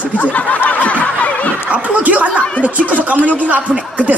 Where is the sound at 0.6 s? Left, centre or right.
Left.